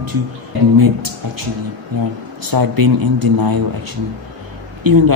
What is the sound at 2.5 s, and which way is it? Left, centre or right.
A man's voice, right.